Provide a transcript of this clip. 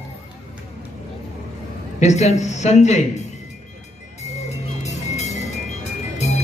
Mister Sanjay.